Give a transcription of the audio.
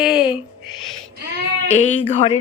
এই ঘরের।